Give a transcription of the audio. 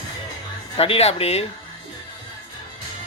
கடிடா அப்படி.